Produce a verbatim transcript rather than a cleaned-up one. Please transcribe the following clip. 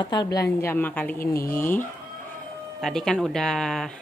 Total belanja emak kali ini, tadi kan udah.